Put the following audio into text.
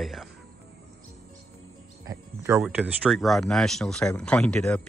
Drove it to the Street Rod Nationals, haven't cleaned it up